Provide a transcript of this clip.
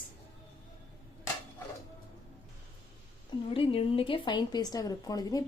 ನೋಡಿ, ನುಣ್ಣಗೆ ಫೈನ್ ಪೇಸ್ಟಾಗಿ ರುಬ್ಕೊಂಡಿದ್ದೀನಿ.